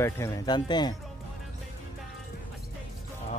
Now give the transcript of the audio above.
बैठे हुए हैं, जानते हैं?